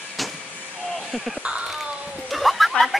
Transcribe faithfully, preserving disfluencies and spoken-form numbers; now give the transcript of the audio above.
Para.